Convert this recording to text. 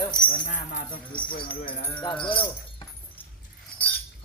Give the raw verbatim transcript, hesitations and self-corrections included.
วันหน้ามาต้องซื้อกล้วยมาด้วยนะ ได้เพื่อเร็ว